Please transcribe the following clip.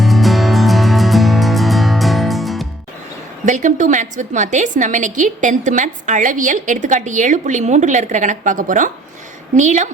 Welcome to maths with Mathesh. நம்ம இன்னைக்கு 10th maths அளவியல் எடுத்துக்காட்டு 7.3 இருக்கிற கணக்கு பார்க்க போகிறோம். நீளம்